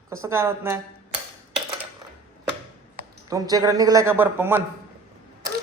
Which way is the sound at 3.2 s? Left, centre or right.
Centre.